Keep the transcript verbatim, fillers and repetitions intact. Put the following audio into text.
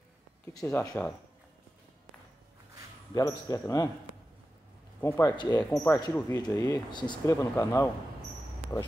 O que que vocês acharam? Bela bicicleta, não é? Compartilha, é, compartilha o vídeo aí, se inscreva no canal.